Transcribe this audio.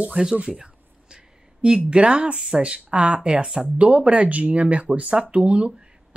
Resolver. E graças a essa dobradinha Mercúrio-Saturno,